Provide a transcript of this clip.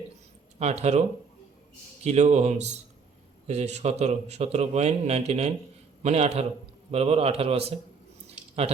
18 kilo Ohm's. এই যে 17, 17.99 মানে 18, বরাবর 18 আছে।